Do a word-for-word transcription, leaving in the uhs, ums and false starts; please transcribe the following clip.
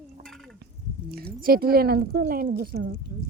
చెట్లు లేనందుకు లైన్ కూర్చున్నాం.